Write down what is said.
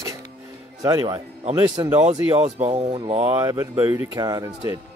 So anyway, I'm listening to Ozzy Osbourne live at Budokan instead.